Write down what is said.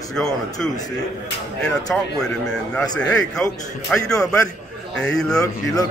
Ago on a Tuesday, and I talked with him, and I said, "Hey, Coach, how you doing, buddy?" And he looked.